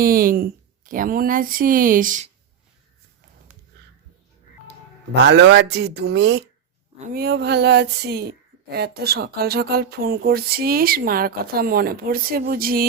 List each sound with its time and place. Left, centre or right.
0.0 s speech: right
5.1 s speech: right